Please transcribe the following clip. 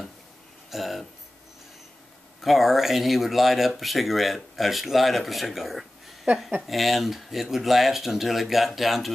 car, and he would light up a cigarette, light up a cigar. And it would last until it got down to